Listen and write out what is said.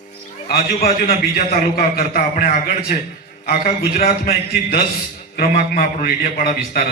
આજુબાજુના બીજા તાલુકા કરતા આપણે આગળ છે. આખા ગુજરાતમાં 1થી 10 ક્રમાંકમાં આપણો ડેડિયાપાડા વિસ્તાર.